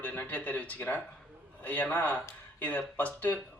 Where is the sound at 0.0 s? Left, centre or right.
Centre.